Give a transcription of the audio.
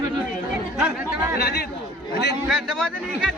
పెట్టబోతే నీకే.